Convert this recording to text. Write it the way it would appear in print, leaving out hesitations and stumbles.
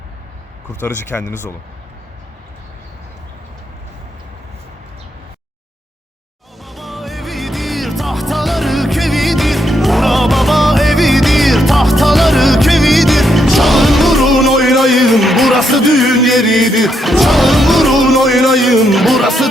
Kurtarıcı kendiniz olun. Evidir, tahtaları kevidir. Bura baba evidir, tahtaları kevidir. Çalın vurun oynayın, burası düğün yeridir. Çalın vurun oynayın, burası.